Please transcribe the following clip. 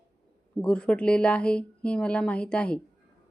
गुरफटलेला आहे हे मला माहीत आहे.